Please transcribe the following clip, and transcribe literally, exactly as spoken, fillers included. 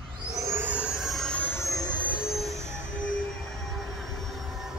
(no speech)